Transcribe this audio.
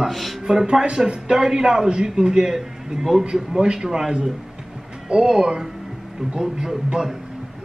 For the price of $30, you can get the Goat Drip Moisturizer or the Goat Drip Butter.